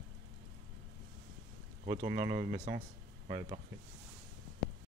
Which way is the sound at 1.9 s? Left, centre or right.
Centre.